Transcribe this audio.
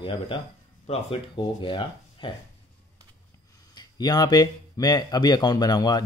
गया बेटा, प्रॉफिट हो गया है। यहाँ पे मैं अभी अकाउंट बनाऊंगा।